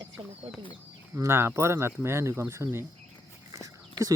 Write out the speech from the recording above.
এক সময় কই দিলে। না পরে না, তুমি এখনই কম শুনি। কিছু।